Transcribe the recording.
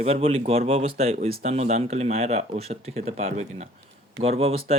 এবার বলি গর্ভাবস্থায় ও স্তন্যদানকালী মায়েরা ঔষধটি খেতে পারবে কিনা। গর্ভাবস্থায়।